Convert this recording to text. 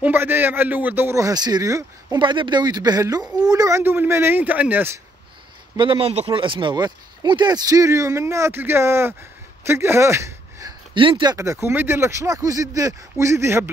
ومن بعد مع الأول دوروها sérieux، ومن بعد بداو يتبهلوا ولاو عندهم الملايين تاع الناس بلا ما نذكروا الاسماوات. وانت sérieux منا تلقاه ينتقدك وما يدير لكش like ويزيد يهب.